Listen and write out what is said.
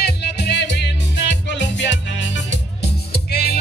La tremenda colombiana. Que